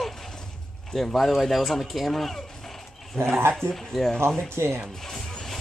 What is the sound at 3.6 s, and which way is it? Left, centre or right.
Speech, right.